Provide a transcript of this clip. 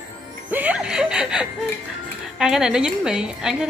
Ăn cái này nó dính miệng, ăn cái.